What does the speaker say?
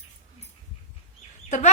तर.